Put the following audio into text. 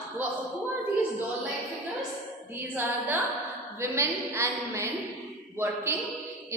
Who are these doll-like figures? These are the women and men working.